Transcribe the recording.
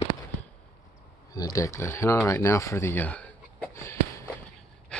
And the deck lid. And all right, now for the